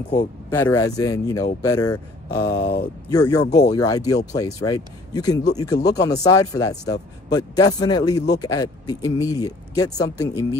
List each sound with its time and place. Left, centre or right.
0.1 s speech: centre
2.4 s speech: left
3.1 s speech: centre